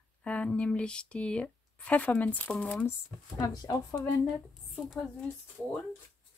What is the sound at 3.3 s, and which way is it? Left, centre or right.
Speech, left.